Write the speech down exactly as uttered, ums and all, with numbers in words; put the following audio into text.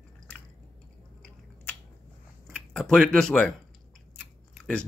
I put it this way. It's